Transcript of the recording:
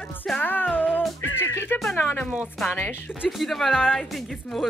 Ciao! Is Chiquita Banana more Spanish? Chiquita Banana, I think, is more